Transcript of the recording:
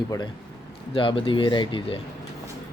પડે. જો આ બધી વેરાયટી છે.